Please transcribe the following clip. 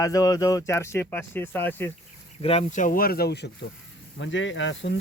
जवळजवळ 400, 500, 600 ग्रामच्या वर जाऊ शकतो. म्हणजे सुंदर.